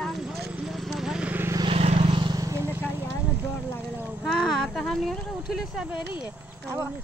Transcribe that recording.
हाँ, तो हमनी तो उठली सवेरे। अब।